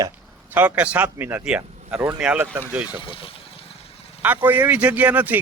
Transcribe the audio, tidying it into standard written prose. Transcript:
6 કે 7 મહિના થયા. આ રોડની હાલત તમે જોઈ શકો છો. આ કોઈ એવી જગ્યા નથી.